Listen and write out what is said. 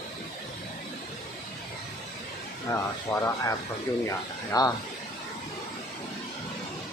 Nah, suara air terjunnya ya.